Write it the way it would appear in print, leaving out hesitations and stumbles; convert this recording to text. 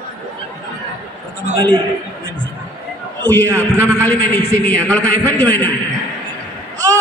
Pertama kali main di sini. Oh iya, pertama kali main di sini ya. Kalau Kak Evan gimana?